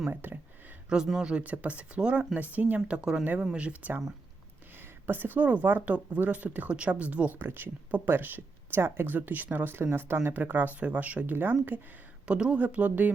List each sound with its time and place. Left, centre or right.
0.1 s speech: right
0.9 s speech: centre
5.0 s speech: right
12.3 s speech: centre